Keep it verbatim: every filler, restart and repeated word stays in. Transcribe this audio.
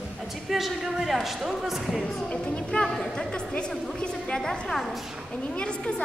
А теперь же говорят, что он воскрес. Это неправда, я только встретил двух из отряда охраны. Они мне рассказали.